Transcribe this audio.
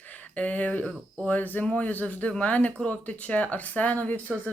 Зимою завжди в мене кров тече, Арсенові все.